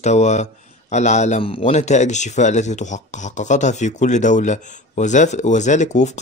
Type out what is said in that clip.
مستوى العالم ونتائج الشفاء التي حققتها في كل دولة، وذلك وفق.